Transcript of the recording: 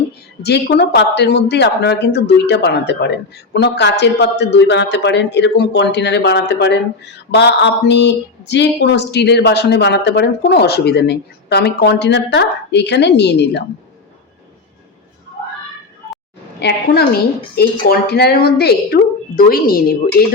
যে কোনো পাত্রের মধ্যেই আপনারা কিন্তু দইটা বানাতে পারেন। কোনো কাচের পাত্রে দই বানাতে পারেন, এরকম কন্টেনারে বানাতে পারেন, বা আপনি যে কোনো স্টিলের বাসনে বানাতে পারেন, কোনো অসুবিধা নেই। তো আমি কন্টেনারটা এইখানে নিয়ে নিলাম। এখন আমি এই কন্টেনারের মধ্যে একটু দই নিয়ে নেব। এই।